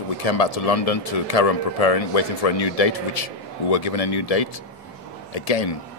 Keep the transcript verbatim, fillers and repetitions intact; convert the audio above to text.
We came back to London to carry on preparing, waiting for a new date, which we were given a new date. Again,